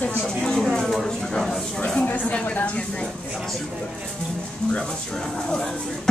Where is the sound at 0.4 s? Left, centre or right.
Centre.